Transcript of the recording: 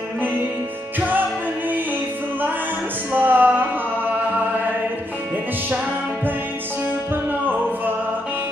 Me caught beneath the landslide in a champagne supernova.